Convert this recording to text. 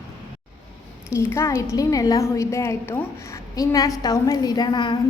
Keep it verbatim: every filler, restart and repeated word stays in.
ಈಗ ಇಡ್ಲಿನೆಲ್ಲ ಹುಯ್ದೆ ಆಯಿತು. ಇನ್ನು ಸ್ಟವ್ ಮೇಲೆ ಇಡೋಣ.